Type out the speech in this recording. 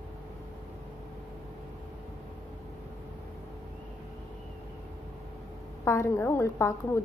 பாருங்கள், உங்களுக்கு பார்க்கும்போது.